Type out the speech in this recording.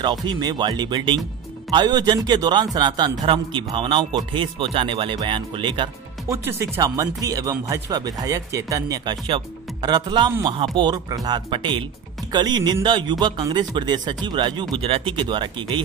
Trophy में body building आयोजन के दौरान सनातन धर्म की भावनाओं को ठेस पहुंचाने वाले बयान को लेकर उच्च शिक्षा मंत्री एवं भाजपा विधायक चैतन्य कश्यप, रतलाम महापौर प्रहलाद पटेल कड़ी निंदा युवा कांग्रेस प्रदेश सचिव राजू गुजराती के द्वारा की गई।